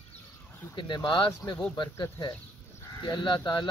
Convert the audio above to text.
क्योंकि नमाज में वो बरकत है कि अल्लाह ताला।